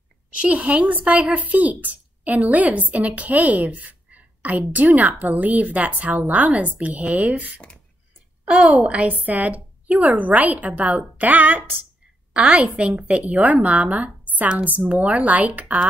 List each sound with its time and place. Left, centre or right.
0.4 s speech: right
8.5 s a woman's voice: centre
8.8 s speech: right
12.4 s speech: right